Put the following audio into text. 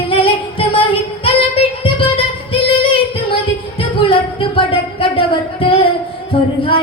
മഹിത്തലമിട്ട് പദത്തിലേത്ത് മതിത്ത് പുളത്ത് പടക്കടവത്ത്. ഫർഹാ.